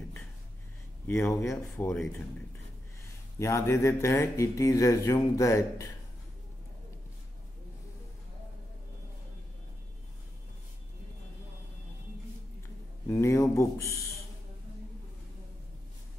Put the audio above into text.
ये हो गया 4800। यहाँ दे देते हैं it is assumed that new books।